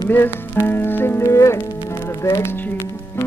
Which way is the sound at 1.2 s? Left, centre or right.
Left.